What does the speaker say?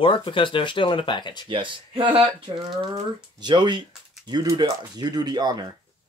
Work because they're still in the package. Yes. Sure. Joey, you do the honor.